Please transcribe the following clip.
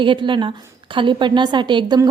घेतलं ना, खाली पडण्यासाठी एकदम.